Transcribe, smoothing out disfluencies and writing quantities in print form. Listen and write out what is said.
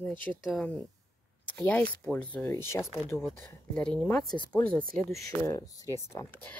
Значит, я использую, и сейчас пойду вот для реанимации использовать следующее средство.